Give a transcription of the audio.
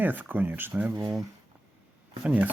Jest konieczne, bo... A nie,